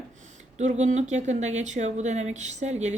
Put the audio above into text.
Durgunluk yakında geçiyor. Bu dönemi kişisel gelişim.